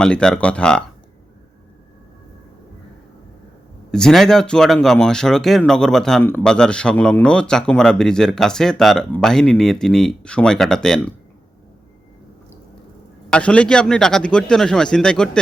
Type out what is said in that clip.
আলী তার কথা। ঝিনাইদহ চুয়াডাঙ্গা মহাসড়কের নগরবাথান বাজার সংলগ্ন চাকুমারা ব্রিজের কাছে তার বাহিনী নিয়ে তিনি সময় কাটাতেন। আসলে কি আপনি ডাকাতি করতেন ওই সময়, ছিনতাই করতেন?